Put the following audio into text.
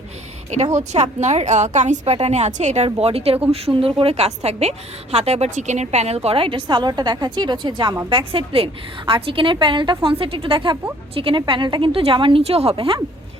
এটা হচ্ছে আপনার কামিজ প্যাটার্নে আছে। এটার বডিতে এরকম সুন্দর করে কাজ থাকবে, হাতে আবার চিকেনের প্যানেল করা। এটার সালোয়ারটা দেখাচ্ছি, এটা হচ্ছে জামা, back side plane. আর চিকেনের প্যানেলটা ফ্রন্ট সাইড একটু দেখা আপু, চিকেনের প্যানেলটা কিন্তু জামার নিচেও হবে, হ্যাঁ।